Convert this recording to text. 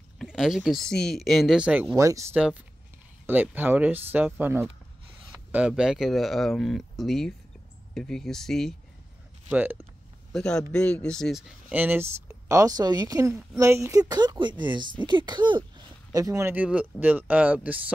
As you can see, and there's like white stuff, like powder stuff on the back of the leaf, if you can see. But look how big this is, and it's also, you can cook with this. You can cook if you want to do the.